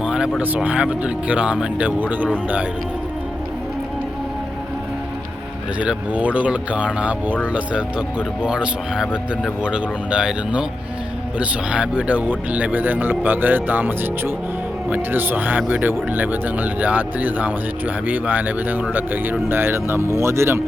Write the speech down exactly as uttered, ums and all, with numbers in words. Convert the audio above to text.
ബഹുമാനപ്പെട്ട സ്വഹാബത്തുൽ കിറാമിന്റെ വീടുകളുണ്ടായിരുന്നത്. ഇവിടെ ചില ബോർഡുകൾ കാണാം. ആ ബോർഡുള്ള സ്ഥലത്തൊക്കെ ഒരുപാട് സ്വഹാബത്തിന്റെ വീടുകളുണ്ടായിരുന്നു. ഒരു സ്വഹാബിയുടെ വീട്ടിൽ നബിതങ്ങൾ പകൽ താമസിച്ചു. മറ്റൊരു സ്വഹാബിയുടെ വീട്ടിൽ നബിതങ്ങൾ രാത്രി താമസിച്ചു. ഹബീബ നബിതങ്ങളുടെ കയ്യിലുണ്ടായിരുന്ന മോതിരം.